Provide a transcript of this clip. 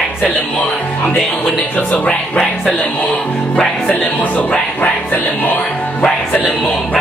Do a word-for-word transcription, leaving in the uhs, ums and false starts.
Rack till the morning. I'm down with the clips, so rack, rack till the morning. Rack till the morning, so rack, rack till the morning. Rack till the morning.